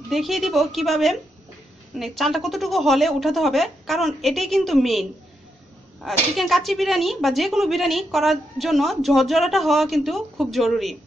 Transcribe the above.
দেখিয়ে দিব কিভাবে মানে চালটা কতটুকু হলে উঠাতে হবে, কারণ এটাই কিন্তু মেইন। চিকেন কাচ্চি বিরিয়ানি বা যে কোনো বিরিয়ানি করার জন্য ঝরঝরাটা হওয়া কিন্তু খুব জরুরি।